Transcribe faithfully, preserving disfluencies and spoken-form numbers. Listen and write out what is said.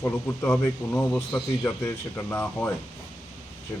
Follow করতে হবে, কোনো অবস্থাতেই যাতে সেটা না হয়।